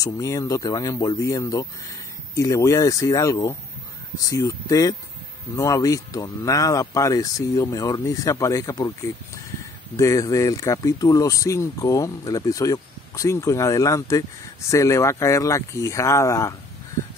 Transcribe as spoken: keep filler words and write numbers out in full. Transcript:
Consumiendo, te van envolviendo. Y le voy a decir algo, si usted no ha visto nada parecido, mejor ni se aparezca, porque desde el capítulo cinco, el episodio cinco en adelante, se le va a caer la quijada.